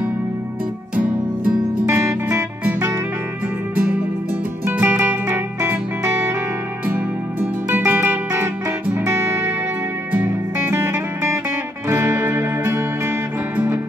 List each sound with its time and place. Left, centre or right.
0.9 s music: centre
1.9 s music: right
3.7 s music: centre